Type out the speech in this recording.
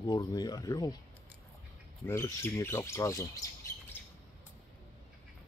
Горный орел на вершине Кавказа.